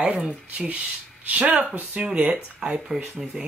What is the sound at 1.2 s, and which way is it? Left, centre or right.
Speech, right.